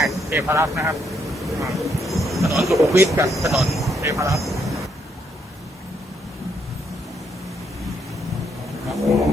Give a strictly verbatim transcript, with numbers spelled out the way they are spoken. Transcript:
เทพารักษ์นะครับ อ่า ถนนสุขุมวิทกับถนนเทพารักษ์ ครับ